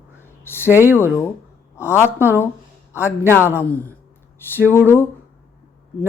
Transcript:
శైవులు ఆత్మను అజ్ఞానం, శివుడు.